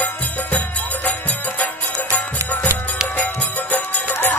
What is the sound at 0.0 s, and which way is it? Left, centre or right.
Music, left.